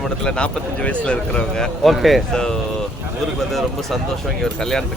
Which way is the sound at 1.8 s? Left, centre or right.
Centre.